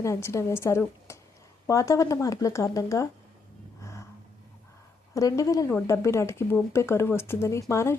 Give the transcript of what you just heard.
అంచనా వేశారు. వాతావరణ మార్పుల కారణంగా 2170 నాటికి భూమిపై కరువు వస్తుందని, మానవ